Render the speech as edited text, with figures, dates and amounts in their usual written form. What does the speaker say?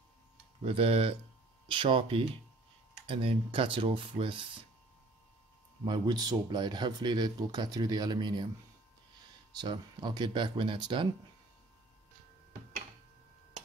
with a Sharpie and then cut it off with my wood saw blade. Hopefully that will cut through the aluminium. So I'll get back when that's done.